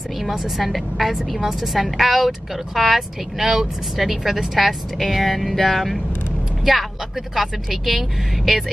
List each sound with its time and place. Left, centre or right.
0.2 s speech: centre